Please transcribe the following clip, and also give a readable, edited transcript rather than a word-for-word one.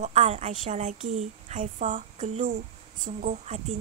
Soal Aisyah lagi. Haifa kelu. Sungguh hatinya.